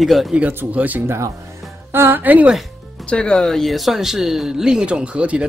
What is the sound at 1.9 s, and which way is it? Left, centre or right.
Speech, right.